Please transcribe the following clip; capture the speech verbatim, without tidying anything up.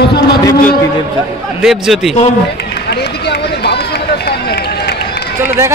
দেবজ্যোতি, দেবজ্যোতি, দেবজ্যোতি। আর এদিকে আমাদের বাবু সোনাদের। চলো দেখা।